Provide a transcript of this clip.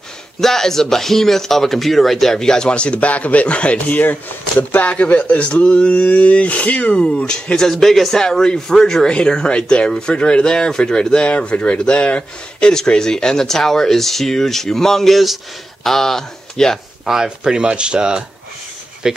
That is a behemoth of a computer right there. If you guys want to see the back of it right here, the back of it is huge. It's as big as that refrigerator right there. Refrigerator there, refrigerator there, refrigerator there. It is crazy. And the tower is huge, humongous. Yeah, I've pretty much fixed